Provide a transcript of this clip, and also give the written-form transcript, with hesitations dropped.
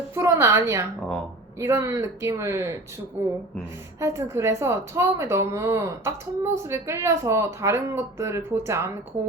100%는 아니야. 이런 느낌을 주고 하여튼 그래서 처음에 너무 딱 첫 모습에 끌려서 다른 것들을 보지 않고.